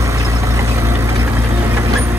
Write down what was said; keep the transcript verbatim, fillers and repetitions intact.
(no speech)